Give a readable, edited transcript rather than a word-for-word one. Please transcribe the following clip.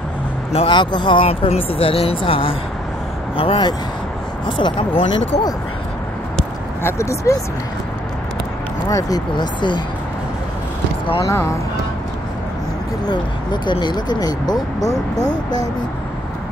No alcohol on premises at any time. All right. I feel like I'm going into court at the dispensary. All right, people, let's see what's going on. Look at me, look at me. Boop, boop, boop, baby.